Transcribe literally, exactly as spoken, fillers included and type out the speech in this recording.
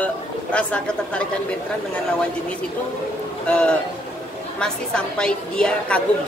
Rasa ketertarikan Bertrand dengan lawan jenis itu uh, masih sampai dia kagum.